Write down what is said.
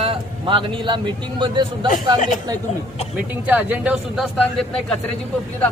मागणीला मीटिंगमध्ये सुद्धा स्थान देत नाही तुम्ही, मीटिंगच्या अजेंड्यावर सुद्धा स्थान देत नाही. कचऱ्याची टोपली.